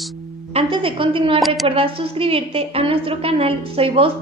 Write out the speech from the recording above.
Antes de continuar, recuerda suscribirte a nuestro canal Soy Voz.